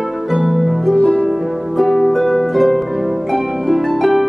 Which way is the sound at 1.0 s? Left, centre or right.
Left.